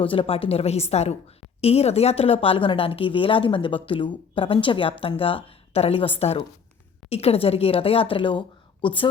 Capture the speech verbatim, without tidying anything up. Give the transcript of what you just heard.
రోజుల పాటు నిర్వహిస్తారు. ఈ రథయాత్రలో పాల్గొనడానికి వేలాది మంది భక్తులు ప్రపంచవ్యాప్తంగా తరలివస్తారు. ఇక్కడ జరిగే రథయాత్రలో ఉత్సవ.